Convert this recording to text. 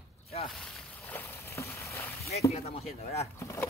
Ya. Mezcla estamos haciendo, ¿verdad?